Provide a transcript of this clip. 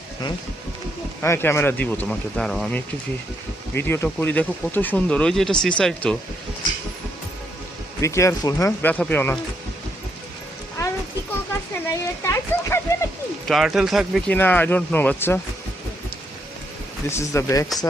হ্যাঁ, ক্যামেরা দিব তোমাকে, দাঁড়াও, আমি একটু ভিডিওটা করি। দেখো কত সুন্দর, ওই যে এটা সি সাইড তো। বি কেয়ারফুল, হ্যাঁ, ব্যথা পেও না। আর পিকক আছে না? টার্টল থাকবে নাকি? টার্টেল থাকবে কি না I don't know বাচ্চা। This is the back.